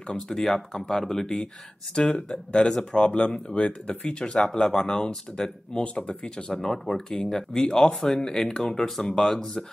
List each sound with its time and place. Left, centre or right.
0.3 s speech: centre
4.2 s speech: centre